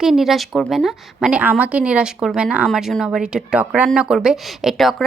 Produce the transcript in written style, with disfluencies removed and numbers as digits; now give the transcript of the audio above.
নিরাশ করবে না, মানে আমাকে নিরাশ করবে না, আমার জন্য আবার একটু টক রান্না করবে। এই টক।